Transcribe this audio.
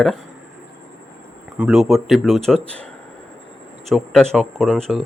Blue পট্টি, blue চোচ, চোখটা শখ করুন শুধু।